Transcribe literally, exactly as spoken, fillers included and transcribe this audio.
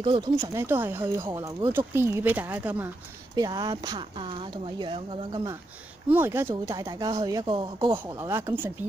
嗰度通常咧都係去河流嗰度捉啲魚俾大家噶嘛，俾大家拍啊同埋養咁樣噶嘛。咁我而家就會帶大家去一個嗰個河流啦，咁順便。